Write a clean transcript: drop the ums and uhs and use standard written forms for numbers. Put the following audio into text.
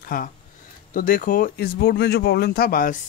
हाँ, तो देखो इस बोर्ड में जो प्रॉब्लम था बायस।